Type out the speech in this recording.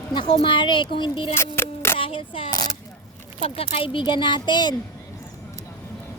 Naku, Mare, kung hindi lang dahil sa pagkakaibigan natin.